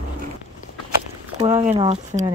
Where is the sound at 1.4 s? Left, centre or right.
Centre.